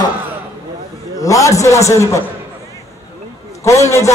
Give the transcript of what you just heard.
लाठ जिला सोनीपत। कौन नहीं।